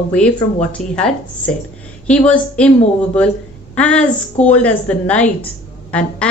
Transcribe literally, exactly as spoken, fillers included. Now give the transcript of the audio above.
Away from what he had said. He was immovable, as cold as the night and.